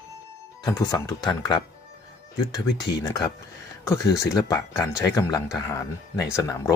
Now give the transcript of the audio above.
ท่านผู้ฟังทุกท่านครับ ยุทธวิธีนะครับ ก็คือศิลปะการใช้กำลังทหารในสนามรบ